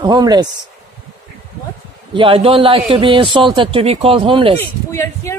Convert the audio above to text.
Homeless. What? Yeah, I don't like to be insulted to be called homeless. We are here.